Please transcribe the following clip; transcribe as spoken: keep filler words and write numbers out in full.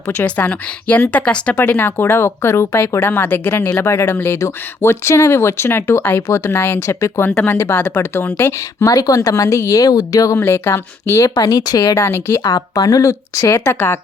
చేశాను, ఎంత కష్టపడినా కూడా ఒక్క రూపాయి కూడా మా దగ్గర నిలబడడం లేదు, వచ్చినవి వచ్చినట్టు అయిపోతున్నాయని చెప్పి కొంతమంది బాధపడుతూ ఉంటే, మరికొంతమంది ఏ ఉద్యోగం లేక, ఏ పని చేయడానికి ఆ పనులు చేత కాక.